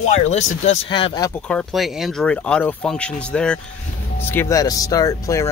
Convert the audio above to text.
Wireless. It does have Apple CarPlay, Android Auto functions there. Let's give that a start, play around.